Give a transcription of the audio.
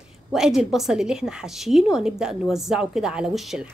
وادي البصل اللي إحنا حاشينه هنبدأ نوزعه كده على وش الحلة.